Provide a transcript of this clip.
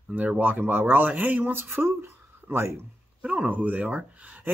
And they're walking by. We're all like, hey, you want some food? I'm like, we don't know who they are. Hey,